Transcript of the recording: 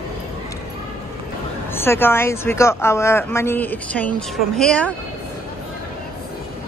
So guys, we got our money exchange from here.